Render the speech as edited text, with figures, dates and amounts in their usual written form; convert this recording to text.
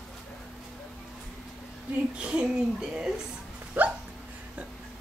They gave me this.